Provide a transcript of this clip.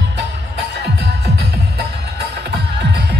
(no speech)